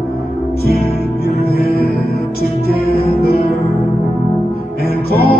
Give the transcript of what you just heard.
Keep your head together and call.